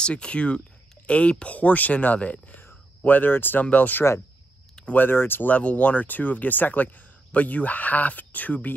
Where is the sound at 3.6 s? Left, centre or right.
Left.